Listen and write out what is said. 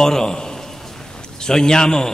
Oro. Sogniamo.